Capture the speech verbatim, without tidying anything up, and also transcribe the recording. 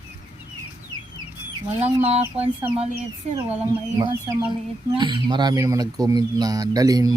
Walang makakuan sa maliit, sir. Walang maiwan sa maliit na. Marami naman nag-comment na dalhin.